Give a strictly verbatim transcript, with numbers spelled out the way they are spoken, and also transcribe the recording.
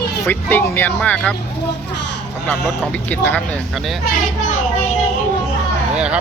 Fitting เนียนมากครับ สำหรับรถของพิกิตนะครับเนี่ยคันนี้ นี่ครับ